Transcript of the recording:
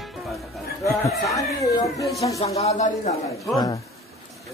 सांग, ऑपरेशन सांगा, आजारी झालाय. हा.